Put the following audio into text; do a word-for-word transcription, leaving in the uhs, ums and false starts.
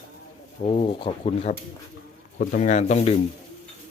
โอ้ ขอบคุณครับ คนทำงานต้องดื่ม